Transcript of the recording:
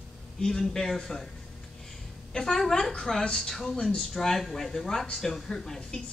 Even barefoot. If I run across Toland's driveway, the rocks don't hurt my feet.